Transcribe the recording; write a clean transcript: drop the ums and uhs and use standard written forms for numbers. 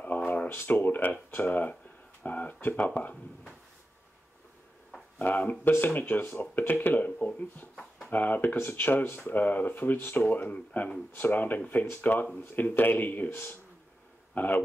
Are stored at Te Papa. This image is of particular importance because it shows the food store and surrounding fenced gardens in daily use.